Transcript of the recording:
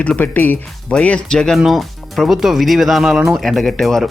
పెట్టి వైఎస్ జగన్ను, ప్రభుత్వ విధి విధానాలను ఎండగట్టేవారు.